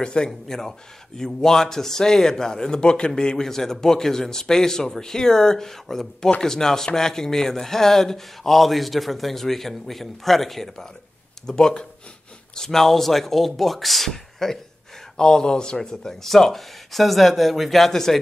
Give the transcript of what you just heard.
Thing, you want to say about it. And the book can be, we can say the book is in space over here, or the book is now smacking me in the head. All these different things we can predicate about it. The book smells like old books, right? All those sorts of things. So it says that we've got this